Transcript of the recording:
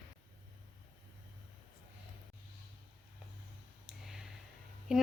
ಇನ್ನು.